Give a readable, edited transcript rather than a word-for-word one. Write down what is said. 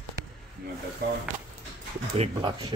You want that car? Big block.